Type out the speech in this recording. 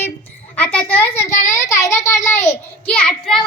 आता तर सरकारने कायदा काढला आहे की 18.